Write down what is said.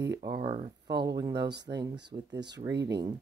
We are following those things with this reading.